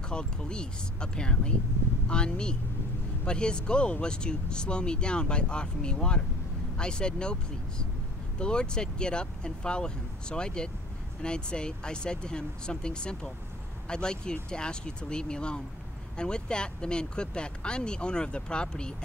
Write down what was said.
Called police, apparently, on me. But his goal was to slow me down by offering me water. I said, "No, please." The Lord said, "Get up and follow him." So I did. And I said to him something simple. "I'd like you to ask you to leave me alone." And with that, the man quipped back, "I'm the owner of the property."